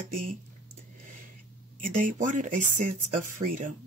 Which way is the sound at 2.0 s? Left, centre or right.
Right.